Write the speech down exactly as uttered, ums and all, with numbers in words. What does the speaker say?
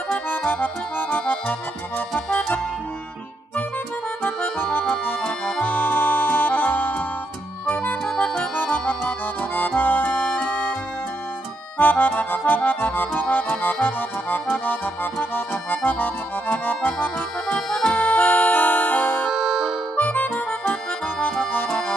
(no speech)